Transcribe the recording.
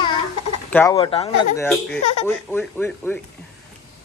क्या हुआ, टांग लग गया आपके? उई उई उई उई।